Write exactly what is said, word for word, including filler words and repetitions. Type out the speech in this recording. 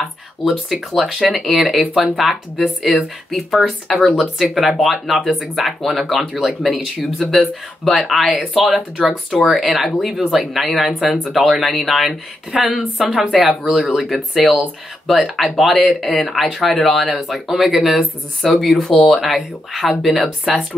Lipstick collection. And a fun fact, this is the first ever lipstick that I bought. Not this exact one, I've gone through like many tubes of this, but I saw it at the drugstore and I believe it was like ninety-nine cents, a dollar ninety-nine. Depends, sometimes they have really, really good sales, but I bought it and I tried it on. I was like, oh my goodness, this is so beautiful, and I have been obsessed